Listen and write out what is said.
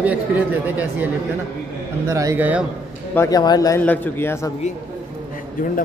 अभी एक्सपीरियंस लेते हैं कैसी है लिफ्ट, है ना। अंदर आई गए हम, बाकी हमारी लाइन लग चुकी है सबकी, झुंड।